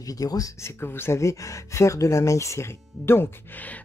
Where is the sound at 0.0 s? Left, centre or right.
Left.